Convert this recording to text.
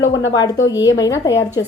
ఉన్న వాటితో ఏమైనా తయారు.